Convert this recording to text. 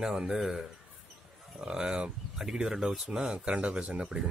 வந்து அடிக்கடி வர டவுட்ஸ்னால் கரண்ட் அஃபேர்ஸ் என்ன படிக்கணும்.